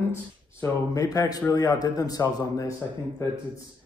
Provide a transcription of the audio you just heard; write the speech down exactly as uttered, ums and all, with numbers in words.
So Mapex really outdid themselves on this. I think that it's